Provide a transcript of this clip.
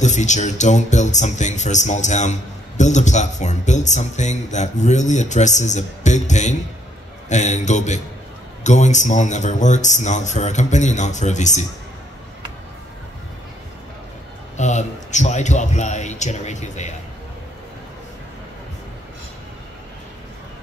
A feature, don't build something for a small town. Build a platform. Build something that really addresses a big pain and go big. Going small never works, not for a company, not for a VC. Try to apply generative AI.